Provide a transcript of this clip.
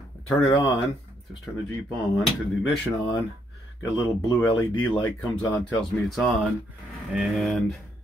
I turn it on, just turn the Jeep on, turn the ignition on, got a little blue LED light comes on, tells me it's on, and